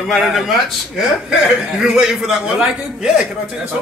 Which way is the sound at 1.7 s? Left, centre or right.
Centre.